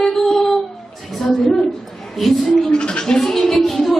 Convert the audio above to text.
제자들은 예수님께 기도.